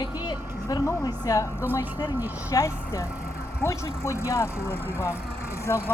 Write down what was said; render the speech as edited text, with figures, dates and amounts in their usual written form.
Які звернулися до майстерні щастя, хочуть подякувати вам за